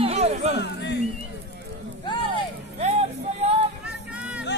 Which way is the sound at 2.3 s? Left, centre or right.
Right.